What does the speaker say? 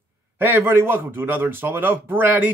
Hey everybody, welcome to another installment of Bratty